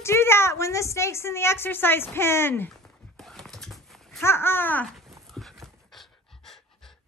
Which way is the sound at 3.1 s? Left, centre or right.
Centre.